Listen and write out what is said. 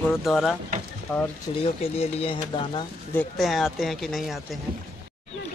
गुरुद्वारा और चिड़ियों के लिए लिए हैं दाना। देखते हैं आते हैं कि नहीं आते हैं।